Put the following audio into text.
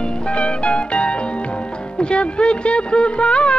जब जब।